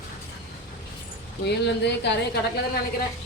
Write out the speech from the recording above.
புயல் வந்து கரையை கடக்கலன்னு நினைக்கிறேன்.